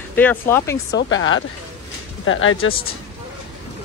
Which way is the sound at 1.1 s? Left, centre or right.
Left.